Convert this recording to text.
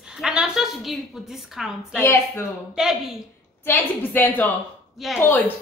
And I'm sure she give people discounts. Like, yes, so Debbie, 20% off. Yes. Code.